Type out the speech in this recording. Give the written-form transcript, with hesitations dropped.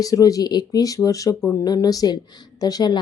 रोजी 21 वर्ष पूर्ण नसेल तशा.